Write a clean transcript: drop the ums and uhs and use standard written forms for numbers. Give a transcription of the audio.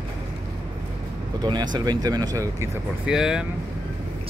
Cotoneaster el 20 menos el 15%.